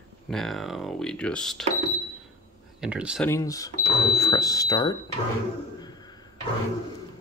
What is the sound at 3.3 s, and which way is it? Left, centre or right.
Speech, centre.